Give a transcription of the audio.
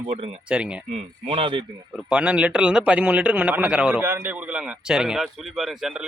போட்டுருங்க. சரிங்க. மூணாவது ஈத்துங்க. ஒரு 12 லிட்டர்லேருந்து 13 லிட்டருக்கு முன்ன பின்ன கரை வரும். கேரண்டியே கொடுக்கலாங்க. சரிங்க. சுழி பாருங்க, சென்டர்ல.